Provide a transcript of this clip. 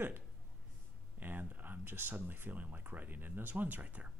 Good. And I'm just suddenly feeling like writing in those ones right there.